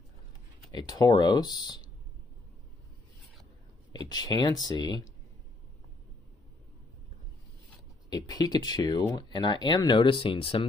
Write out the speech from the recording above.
A Tauros, a Chansey, a Pikachu, and I am noticing some of